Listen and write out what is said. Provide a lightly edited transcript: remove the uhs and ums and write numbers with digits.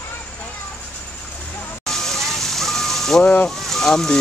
Well, I'm the